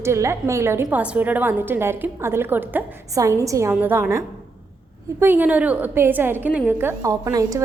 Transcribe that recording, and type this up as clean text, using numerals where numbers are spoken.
Mail ID പാസ്വേഡോടെ വന്നിട്ടുണ്ടായിരിക്കും. അതിൽ കൊടുത്ത് sign in ചെയ്യാവുന്നതാണ്. ഇപ്പോൾ ഇങ്ങനൊരു പേജായിരിക്കും നിങ്ങൾക്ക് ഓപ്പൺ ആയിട്ട്.